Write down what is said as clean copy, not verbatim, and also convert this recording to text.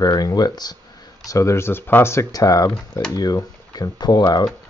Varying widths. So there's this plastic tab that you can pull out.